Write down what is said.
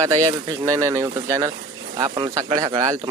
आता या 99 YouTube channel. आपण सकाळी सकाळी आलतो.